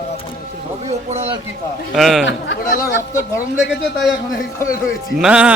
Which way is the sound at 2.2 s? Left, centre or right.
Left.